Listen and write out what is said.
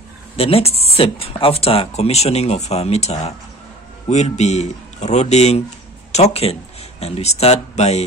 The next step after commissioning of our meter will be loading token, and we start by